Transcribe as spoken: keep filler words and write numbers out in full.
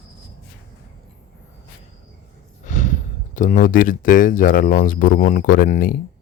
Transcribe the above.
তো নদীতে যারা লঞ্চ ভ্রমণ করেননি।